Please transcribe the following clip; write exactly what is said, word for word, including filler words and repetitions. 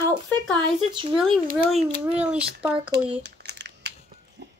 Outfit, guys. It's really, really, really sparkly.